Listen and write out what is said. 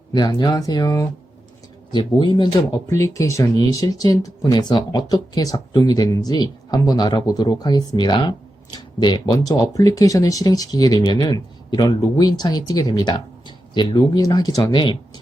네, 안녕하세요. 이제 모의면접 어플리케이션이 실제 핸드폰에서 어떻게 작동이 되는지 한번 알아보도록 하겠습니다. 네, 먼저 어플리케이션을 실행시키게 되면은 이런 로그인 창이 뜨게 됩니다. 이제 로그인을 하기 전에